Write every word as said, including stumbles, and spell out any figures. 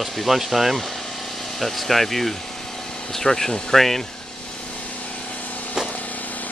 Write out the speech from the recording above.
Must be lunchtime. That Skyview construction crane.